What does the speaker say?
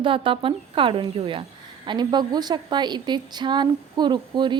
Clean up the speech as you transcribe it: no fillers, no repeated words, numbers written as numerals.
आता आपण काढून घेऊया. आणि बघू शकता इथे छान कुरकुरीत.